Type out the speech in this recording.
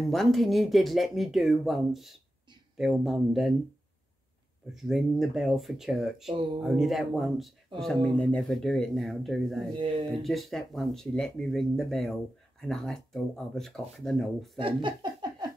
And one thing he did let me do once, Bill Munden, was ring the bell for church. Oh. Only that once, because I mean, they never do it now, do they? Yeah. But just that once he let me ring the bell, and I thought I was cock of the north then.